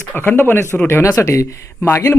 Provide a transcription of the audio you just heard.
अखंडपणे सुरू ठेवण्यासाठी मागील.